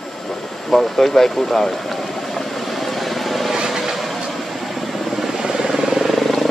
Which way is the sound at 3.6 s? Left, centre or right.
Centre.